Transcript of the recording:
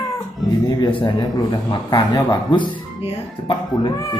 Ini biasanya kalau udah makannya bagus, cepat pulih.